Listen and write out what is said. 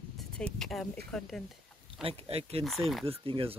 To take a content. I can save this thing as